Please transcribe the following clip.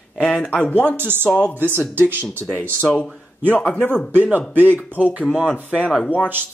And I want to solve this addiction today. So, you know, I've never been a big Pokémon fan. I watched